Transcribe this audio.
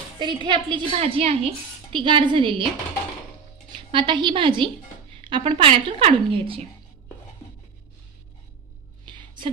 तर इथे आपली जी भाजी आहे ती गार झालेली आहे. आता ही भाजी आपण पाण्यातून काढून घ्यायची.